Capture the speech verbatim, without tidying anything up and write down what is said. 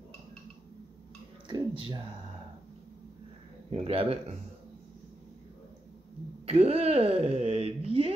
Good job. You wanna grab it? Good. Yeah.